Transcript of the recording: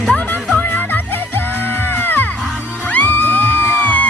너만 보여, 나태주!